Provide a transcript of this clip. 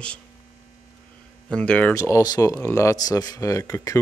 And there's also lots of cocoons.